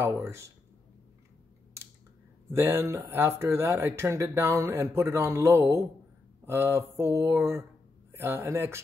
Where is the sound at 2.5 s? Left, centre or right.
Right.